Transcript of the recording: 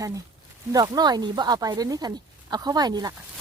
นี่ดอกน้อยนี่บ่เอาไปเด้อนี่ค่ะนี่เอาเข้าไว้นี่ล่ะ